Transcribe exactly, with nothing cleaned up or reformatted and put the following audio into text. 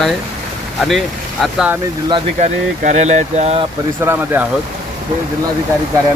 आहे आणि आता आम्ही जिल्हाधिकारी कार्यालयाच्या परिसरामध्ये आहोत. हे जिल्हाधिकारी कार्यालय.